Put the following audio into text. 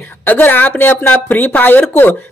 अगर आपने अपना फ्री फायर को